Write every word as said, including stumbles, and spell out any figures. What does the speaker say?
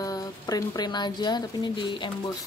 Print-print aja, tapi ini di emboss.